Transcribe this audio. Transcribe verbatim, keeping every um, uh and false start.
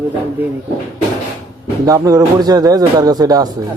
আমি দিইনি। কিন্তু আপনি ঘরে পরিচয় দেয় যে তার কাছে এটা আছে।